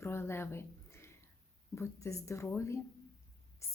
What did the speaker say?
Про леви. Будьте здорові!